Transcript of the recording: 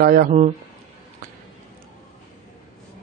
आया हूँ।